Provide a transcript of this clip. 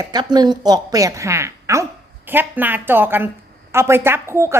กับ 1 ออก 85 เอาแคปหน้าจอกัน เอาไปจับคู่กัน